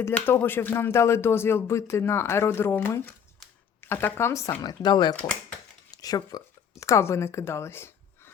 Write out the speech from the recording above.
Для того, щоб нам дали дозвіл бити на аеродроми, атакамсами далеко, щоб каби не кидались.